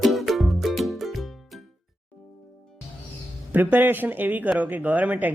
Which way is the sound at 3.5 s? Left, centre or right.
Right.